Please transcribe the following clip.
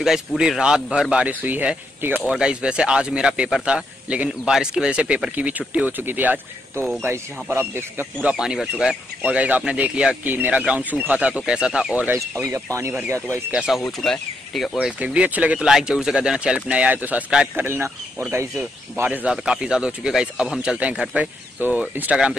Guys पूरी रात भर बारिश हुई है, ठीक है। और गाइस वैसे आज मेरा पेपर था, लेकिन बारिश की वजह से पेपर की भी छुट्टी हो चुकी थी आज। तो गाइस यहाँ पर आप देख सकते हैं पूरा पानी भर चुका है। और गाइस आपने देख लिया कि मेरा ग्राउंड सूखा था तो कैसा था, और गाइस अभी जब पानी भर गया तो गाइस कैसा हो चुका है, ठीक है। और वीडियो अच्छी लगे तो लाइक जरूर से कर देना, चैनल पर नए आए तो सब्सक्राइब कर लेना। और गाइस बारिश काफ़ी ज़्यादा हो चुकी है गाइस, अब हम चलते हैं घर पर। तो इंस्टाग्राम पे।